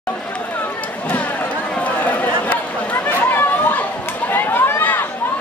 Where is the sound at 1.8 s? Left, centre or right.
Centre.